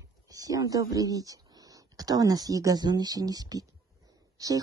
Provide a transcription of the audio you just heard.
Всем добрый вечер. Кто у нас егозун еще не спит?